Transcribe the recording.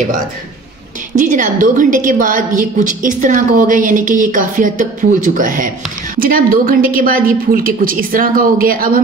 बाद जी जनाब 2 घंटे के बाद ये कुछ इस तरह का हो गया, यानी कि ये काफ़ी हद तक फूल चुका है। जनाब 2 घंटे के बाद ये फूल के कुछ इस तरह का हो गया। अब हम